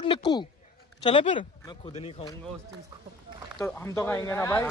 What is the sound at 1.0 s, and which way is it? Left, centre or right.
Speech, centre.